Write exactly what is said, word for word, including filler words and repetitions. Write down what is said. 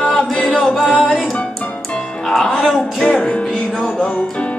Be nobody. I don't care to be no low.